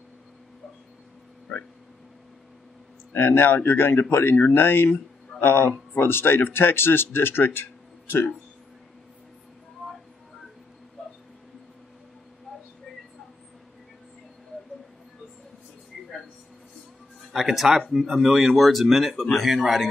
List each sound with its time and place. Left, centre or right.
3.1 s speech: left
11.0 s dog: centre
17.3 s speech: centre